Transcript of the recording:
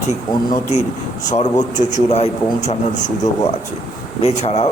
উন্নতির সর্বোচ্চ চূড়ায় পৌঁছানোর সুযোগও আছে। এছাড়াও।